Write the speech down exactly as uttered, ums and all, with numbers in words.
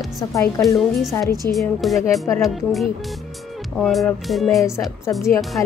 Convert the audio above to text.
सफाई कर लूँगी, सारी चीज़ें उनको जगह पर रख दूँगी और फिर मैं सब सब्जियाँ खा।